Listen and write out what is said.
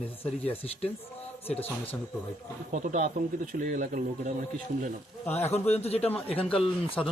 Necessary যে assistance সেটা সঙ্গে সঙ্গে প্রোভাইড করি। কতটা আতঙ্কিত ছিল এই এলাকার লোকেরা, মানে কি শুনলেন আপনি? এখন পর্যন্ত যেটা এখানকার সাধারণ।